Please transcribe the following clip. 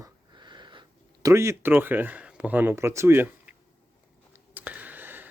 Троїть трохи, погано працює.